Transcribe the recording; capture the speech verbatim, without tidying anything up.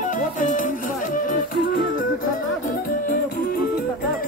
Вот они перед вами. Это все те же персонажи, которые присутствуют татарские.